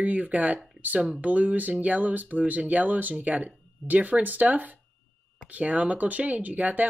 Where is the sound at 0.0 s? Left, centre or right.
Right.